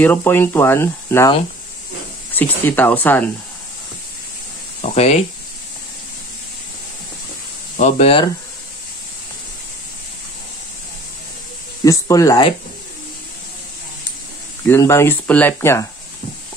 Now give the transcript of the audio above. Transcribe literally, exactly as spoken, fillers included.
zero point one ng sixty thousand. Okay? Over useful life. Ilan ba ang useful life niya?